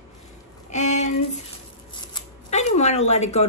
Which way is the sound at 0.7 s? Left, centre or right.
Centre.